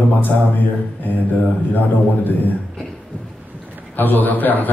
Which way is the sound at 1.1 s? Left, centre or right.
Left.